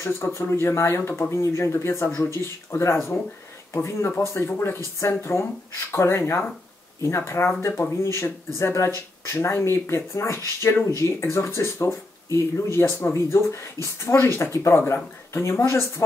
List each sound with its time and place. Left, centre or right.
0.0 s speech: left